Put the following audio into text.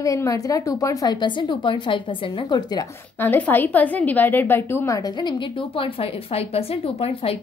ನೀವೇನು ಮಾಡ್ತೀರಾ, 2.5%, 2.5%ನ ಕೊಡ್ತೀರಾ. ಅಂದರೆ 5% ಡಿವೈಡೆಡ್ ಬೈ 2 ಮಾಡಿದ್ರೆ ನಿಮಗೆ 2.55%, 2.5.